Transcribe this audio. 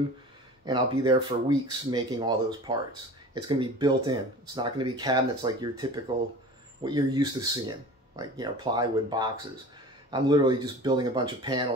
And I'll be there for weeks making all those parts. It's going to be built in. It's not going to be cabinets like your typical, what you're used to seeing, like, you know, plywood boxes. I'm literally just building a bunch of panels.